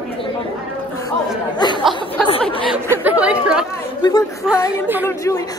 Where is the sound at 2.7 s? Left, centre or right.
Centre.